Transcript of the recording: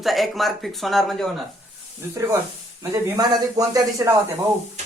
एक mark fix होणार म्हणजे होणार. दुसरी गोष्ट म्हणजे भीमा नदी कोणत्या दिशेला वाहते भाऊ?